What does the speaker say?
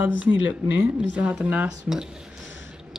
Dat is niet lukken, hè. Dus dat gaat ernaast moeten.